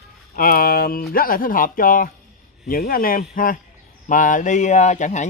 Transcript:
Rất là thích hợp cho những anh em ha mà đi chẳng hạn.